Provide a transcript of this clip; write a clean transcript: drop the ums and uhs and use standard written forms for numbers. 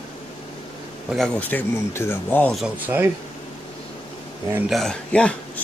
I gotta go staple them to the walls outside. And yeah.